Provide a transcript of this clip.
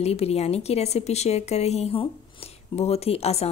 बिरयानी की recipe share कर रही हूँ। बहुत ही आसान।